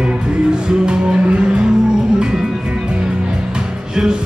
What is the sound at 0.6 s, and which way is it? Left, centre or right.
Music, right.